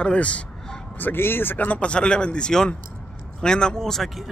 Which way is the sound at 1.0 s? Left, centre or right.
Left.